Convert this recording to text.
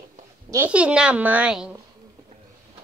This is not mine.